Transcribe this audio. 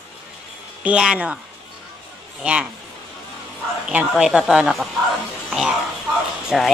Piano. Ayan. Ayan po itotono ko. Ayan. So,